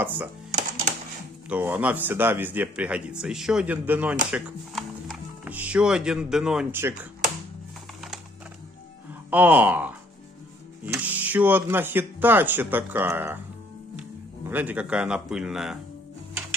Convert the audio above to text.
То она всегда везде пригодится. Еще один денончик. Еще один денончик. А, еще одна Хитачи такая. Гляньте, какая она пыльная.